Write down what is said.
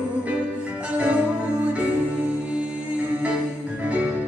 A lo ni.